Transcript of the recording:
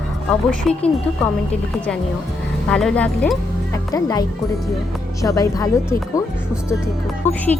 অবশ্যই কিন্তু কমেন্টে লিখে জানিও। ভালো লাগলে একটা লাইক করে দিও। সবাই ভালো থেকো, সুস্থ থেকো। খুব।